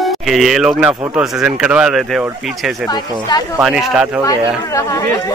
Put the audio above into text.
कि ये लोग ना फोटो सेशन करवा रहे थे और पीछे से देखो पानी स्टार्ट हो गया।